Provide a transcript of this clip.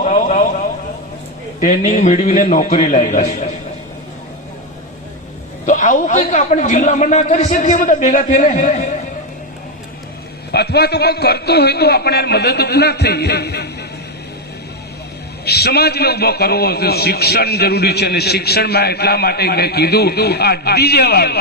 Training મેળવીને નોકરી લાગ્યા છે. તો આવું કંઈક આપણે જિલ્લામાં ના કરી શકીએ બધા ભેગા થઈને? અથવા તો કોઈ કરતું હોય તો આપણે એને મદદરૂપ ના થઈએ? સમાજને ઉભો કરવો તો શિક્ષણ જરૂરી છે અને શિક્ષણમાં એટલા માટે મેં કીધું, આ ડીજે વાળું.